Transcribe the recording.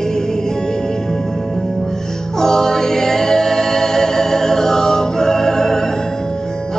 Oh, yellow bird.